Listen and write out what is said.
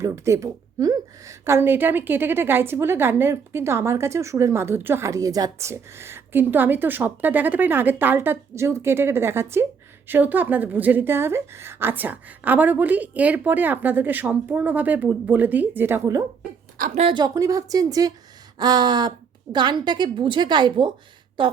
দেবো। কারণ এটা আমি কেটে কেটে গাইছি বলে গানের কিন্তু আমার কাছেও সুরের মাধুর্য হারিয়ে যাচ্ছে, কিন্তু আমি তো সবটা দেখাতে পারি না, আগে তালটা যেহেতু কেটে কেটে দেখাচ্ছি সেহেতু আপনাদের বুঝে নিতে হবে। আচ্ছা, আবারও বলি, এরপরে আপনাদেরকে সম্পূর্ণভাবে বলে দিই, যেটা হলো আপনারা যখনই ভাবছেন যে গানটাকে বুঝে গাইবো,